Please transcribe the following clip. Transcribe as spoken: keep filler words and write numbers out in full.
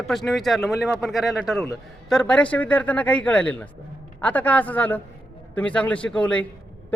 प्रश्न विचारलं, मूल्यमापन करायला ठरवलं, तर बऱ्याचशा विद्यार्थ्यांना काही कळालेलं नसतं. आता का असं झालं? तुम्ही चांगलं शिकवलंय.